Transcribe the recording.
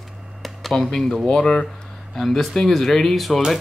Pumping the water, and this thing is ready. So let